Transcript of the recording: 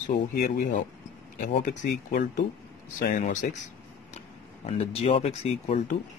So here we have f of x equal to sin inverse x and g of x equal to